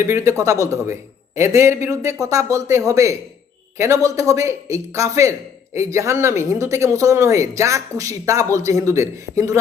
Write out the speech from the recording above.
বিরুদ্ধে কথা বলতে হবে, এদের বিরুদ্ধে কথা বলতে হবে। কেন বলতে হবে? এই কাফের, এই জাহান্নামী হিন্দু থেকে মুসলমান হয়ে যা খুশি তা বলছে হিন্দুদের। হিন্দুরা।